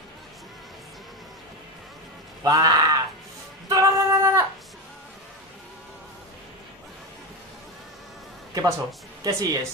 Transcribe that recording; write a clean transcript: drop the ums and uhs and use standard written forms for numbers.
¡Guau! ¿Qué pasó? ¿Qué sigues?